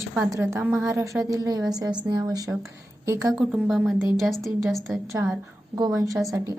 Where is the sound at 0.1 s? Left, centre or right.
Centre.